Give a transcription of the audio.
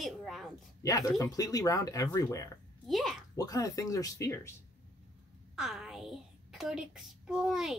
Round. Yeah, they're completely round everywhere. Yeah. What kind of things are spheres? I could explain.